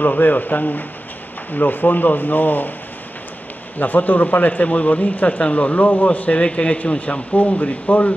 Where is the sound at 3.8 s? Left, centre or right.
Left.